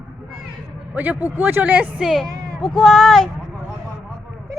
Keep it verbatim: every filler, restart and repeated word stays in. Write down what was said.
ওই যে পুকুও চলে এসছে। পুকু আয়।